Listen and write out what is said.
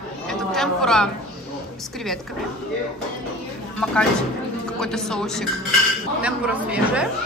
Это темпура с креветками. Макать какой-то соусик. Темпура свежая.